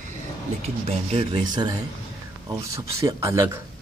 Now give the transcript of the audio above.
लेकिन बैंडेड रेसर है और सबसे अलग।